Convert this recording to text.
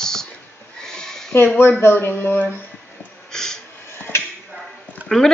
Okay, we're building more. I'm gonna.